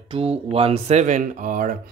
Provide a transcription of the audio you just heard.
217 और।